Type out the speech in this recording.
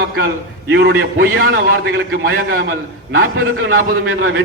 மக்கள் இவருடைய பொய்யான வார்த்தைகளுக்கு மயங்காமல் 40க்கு 40 என்ற.